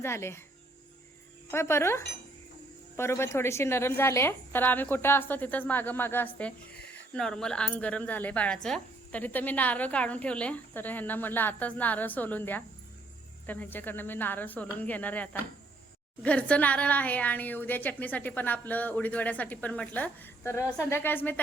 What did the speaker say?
झाले. होय परू, परूबाई थोडीशी नरम झाले. तर आम्ही कुठं असतो तिथंच मागं मागं असते. नॉर्मल अंग गरम झाले बाळाचं. तर इथं मी नारळ काढून ठेवले. तर ह्यांना म्हटलं आताच नारळ सोलून द्या. तर ह्यांच्याकडनं मी नारळ सोलून घेणार आहे आता. घरचं नारळ आहे आणि उद्या चटणीसाठी पण आपलं उडीदवड्यासाठी पण म्हटलं तर संध्याकाळीच मी.